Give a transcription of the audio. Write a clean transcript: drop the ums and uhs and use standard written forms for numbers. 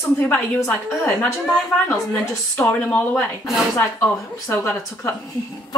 Something about it, you was like, oh, imagine buying vinyls and then just storing them all away. And I was like, oh, I'm so glad I took that.